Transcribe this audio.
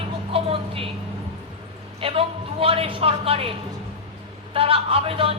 মুখ্যমন্ত্রী এবং দুয়ারে সরকারের তারা আবেদন।